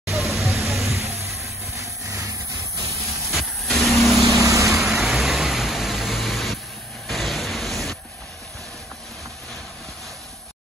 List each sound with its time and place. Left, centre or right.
0.1 s vehicle: centre
1.4 s vehicle: right
3.3 s vehicle: centre
4.4 s vehicle: right
4.6 s vehicle: centre
7.1 s a sound: centre